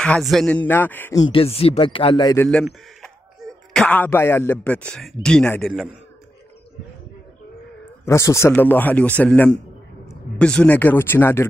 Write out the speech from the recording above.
ሐዘንና እንደዚህ በቃል አይደለም፣ ከአባ ያለበት ዲን አይደለም። ረሱል ሰለላሁ ዐለይሂ ወሰለም ብዙ ነገሮችን አድርገው።